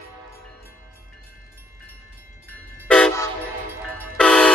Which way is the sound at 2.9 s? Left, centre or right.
Centre.